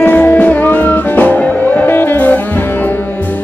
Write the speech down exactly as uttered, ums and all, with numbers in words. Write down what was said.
(no speech)